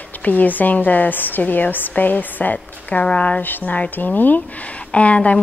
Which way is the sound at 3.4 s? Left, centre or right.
Left.